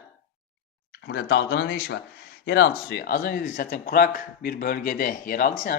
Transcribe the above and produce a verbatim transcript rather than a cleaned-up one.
Burada dalganın ne işi var? Yeraltı suyu. Az önce dedik zaten kurak bir bölgede yer aldığı için.